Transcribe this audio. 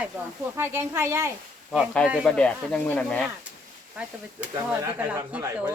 ขัวไข่แกงไข่ยาย ทอดไข่ใส่ปลาแดกเป็นยังมือนั่นแหม ไปตัวไป เดี๋ยวจำไว้นะใครทำเท่าไหร่เพราะ